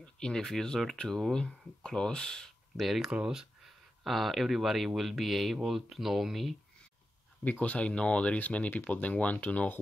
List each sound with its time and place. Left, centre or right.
0.0 s speech: centre
3.1 s speech: centre
3.6 s speech: centre
7.6 s speech: left